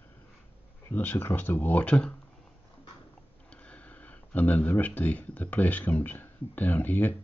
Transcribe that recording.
So that's across the water. And then the rest of the place comes down here.